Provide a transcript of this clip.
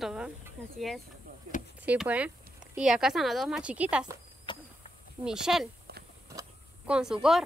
Así es. Sí, pues. Y acá están las dos más chiquitas. Michelle, con su gorra.